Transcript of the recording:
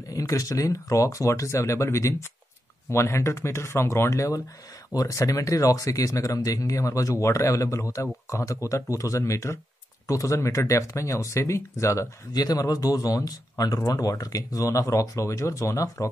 In crystalline rocks water is available within 100 metre from ground level. और sedimentary rocks के case में अगर हम देखेंगे हमारे पास जो वाटर अवेलेबल होता है वो कहाँ तक होता है, 2000 मीटर डेप्थ में या उससे भी ज़्यादा। ये थे हमारे पास दो Jones underground water के, zone of rock flowage और zone of rock.